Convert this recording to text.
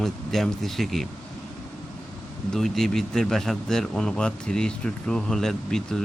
জ্যামিতি শিখি। দুইটি বৃত্তের ব্যাসার্ধের অনুপাত 3:2 হলে বৃত্ত।